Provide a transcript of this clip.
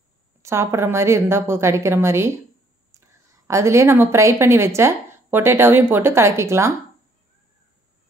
சாப்பிட்ற மாதிரி இருந்தால் போதும், கடிக்கிற மாதிரி. அதுலேயே நம்ம ஃப்ரை பண்ணி வச்ச பொட்டேட்டோவையும் போட்டு கலக்கிக்கலாம்.